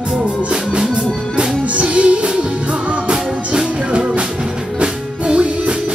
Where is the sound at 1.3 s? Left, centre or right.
Right.